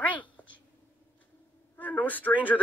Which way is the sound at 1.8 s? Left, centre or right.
Left.